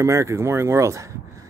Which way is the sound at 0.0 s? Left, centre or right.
Right.